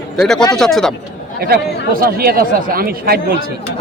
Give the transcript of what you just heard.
তো এটা কত চাচ্ছে দাম? এটা 85,000 আছে, আমি 60 বলছি।